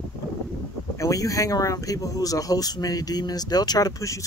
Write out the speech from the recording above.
And when you hang around people who's a host for many demons, they'll try to push you